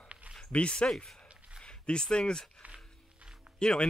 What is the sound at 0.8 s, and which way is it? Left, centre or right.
Speech, left.